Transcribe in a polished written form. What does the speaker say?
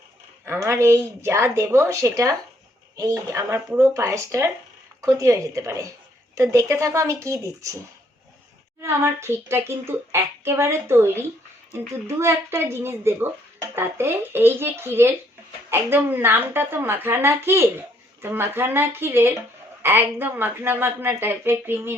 আমার এই যা দেব সেটা এই আমার পুরো পায়েসটার ক্ষতি হয়ে যেতে পারে। তো দেখতে থাকো আমি কি দিচ্ছি। আমার ক্ষীরটা কিন্তু একেবারে তৈরি, কিন্তু দু একটা জিনিস দেব, তাতে এই যে ক্ষীরের একদম নামটা তো মাখানা ক্ষীর, তো মাখানা ক্ষীরের একদম মাখনা মাখনা টাইপের ক্রিমি।